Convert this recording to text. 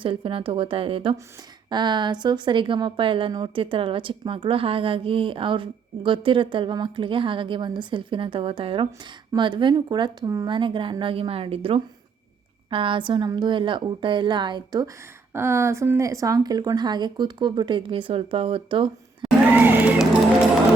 ಸೆಲ್ಫಿನ ತೊಗೋತಾ ಇದ್ದಿದ್ದು. ಸೊ ಸರಿಗಮಪ ಎಲ್ಲ ನೋಡ್ತಿರ್ತಾರಲ್ವ ಚಿಕ್ಕ ಮಕ್ಕಳು, ಹಾಗಾಗಿ ಅವ್ರು ಗೊತ್ತಿರುತ್ತಲ್ವ ಮಕ್ಕಳಿಗೆ, ಹಾಗಾಗಿ ಬಂದು ಸೆಲ್ಫಿನ ತೊಗೋತಾಯಿದ್ರು. ಮದುವೆನೂ ಕೂಡ ತುಂಬಾ ಗ್ರ್ಯಾಂಡಾಗಿ ಮಾಡಿದರು. ಸೊ ನಮ್ಮದು ಎಲ್ಲ ಊಟ ಎಲ್ಲ ಆಯಿತು. ಸುಮ್ಮನೆ ಸಾಂಗ್ ಕೇಳ್ಕೊಂಡು ಹಾಗೆ ಕೂತ್ಕೊಬಿಟ್ಟಿದ್ವಿ ಸ್ವಲ್ಪ ಹೊತ್ತು.